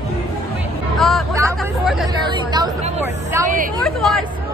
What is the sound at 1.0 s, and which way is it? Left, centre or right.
Speech, centre.